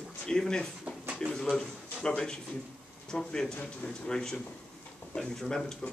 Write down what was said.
Even if it was a load of rubbish, if you properly attempted integration and you'd remembered to put